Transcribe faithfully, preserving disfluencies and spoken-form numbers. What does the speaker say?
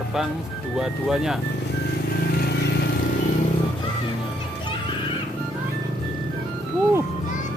Terbang dua-duanya. Jadinya. Uh.